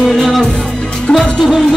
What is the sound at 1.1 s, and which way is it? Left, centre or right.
Music, left.